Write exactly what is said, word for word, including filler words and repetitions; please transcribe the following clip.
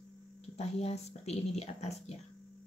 Kita hias seperti ini di atasnya.